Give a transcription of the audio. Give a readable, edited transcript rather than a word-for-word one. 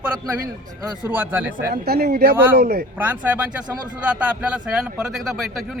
परत नवीन सुरुवात झाली साहेब. प्रांताने उद्या तेव्हा बोलवलंय. प्रांत साहेबांच्या समोर सुद्धा आता आपल्याला सगळ्यांना परत एकदा बैठक घेऊन.